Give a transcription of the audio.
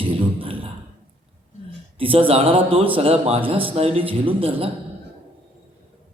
झेलून धरला. तिचा जाणारा तोल सगळा माझ्या स्नायूंनी झेलून धरला.